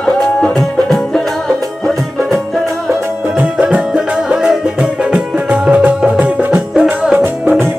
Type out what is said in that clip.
(no speech)